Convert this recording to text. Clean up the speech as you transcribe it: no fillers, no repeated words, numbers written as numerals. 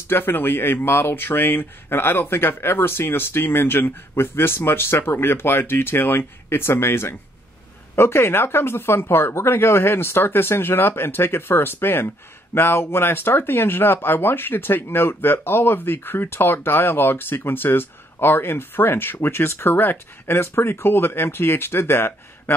Definitely a model train, and I don't think I've ever seen a steam engine with this much separately applied detailing. It's amazing. Okay, now comes the fun part. We're going to go ahead and start this engine up and take it for a spin. Now, when I start the engine up, I want you to take note that all of the CrewTalk dialogue sequences are in French, which is correct, and it's pretty cool that MTH did that. Now,